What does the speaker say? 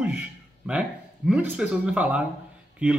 Rouge, né? Muitas pessoas me falaram que